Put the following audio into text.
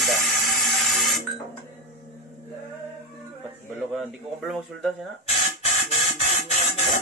Balo ka, hindi ko kabalo magsulda siya na.